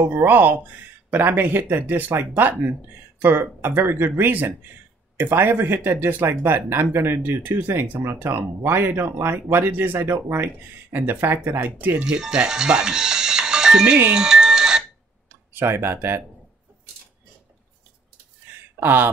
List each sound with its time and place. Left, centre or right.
0.0 s speech: right
12.0 s speech: centre
14.1 s music: centre
15.2 s speech: right
18.8 s speech: right